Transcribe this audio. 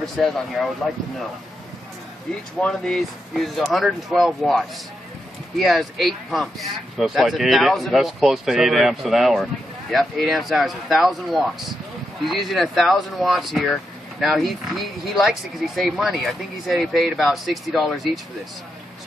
It says on here, I would like to know. Each one of these uses 112 watts. He has 8 pumps. That's like that's close to 8 amps an hour. Yep, 8 amps an hour. It's 1,000 watts. He's using 1,000 watts here. Now he likes it because he saved money. I think he said he paid about $60 each for this.